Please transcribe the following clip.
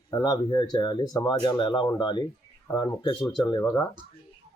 ఎలా బిహేవ్ చేయాలి, సమాజంలో ఎలా ఉండాలి, అలాంటి ముఖ్య సూచనలు ఇవ్వగా.